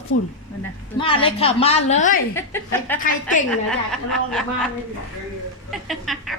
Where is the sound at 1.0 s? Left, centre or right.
Centre.